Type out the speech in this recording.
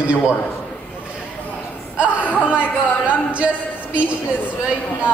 The award. Oh my God, I'm just speechless right now.